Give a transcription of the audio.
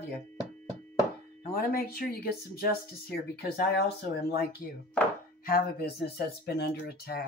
You. I want to make sure you get some justice here because I also am like you, have a business that's been under attack.